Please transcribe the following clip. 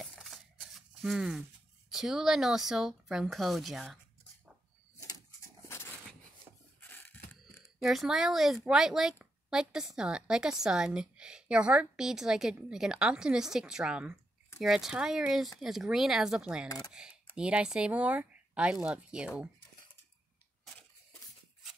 To Lanoso from Koja. Your smile is bright like the sun, like a sun. Your heart beats like an optimistic drum. Your attire is as green as the planet. Need I say more? I love you.